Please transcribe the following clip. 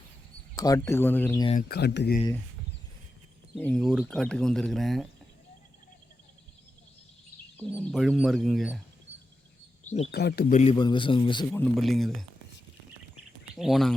காட்டுக்கு வந்துக்கிறேங்க. காட்டுக்கு, எங்கள் ஊர் காட்டுக்கு வந்திருக்கிறேன். கொஞ்சம் பழுமாக இருக்குங்க. இந்த காட்டு பல்லி பாருங்க, விஷம் விஷம் கொண்ட பல்லிங்க இது. ஓனாங்க.